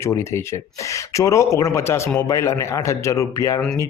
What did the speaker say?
ચોરી થઈ છે. ચોરો 49 મોબાઈલ અને 8,000 રૂપિયાની.